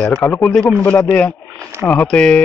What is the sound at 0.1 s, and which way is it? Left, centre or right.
Speech, left.